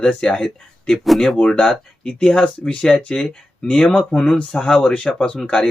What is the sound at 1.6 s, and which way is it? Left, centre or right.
Speech, centre.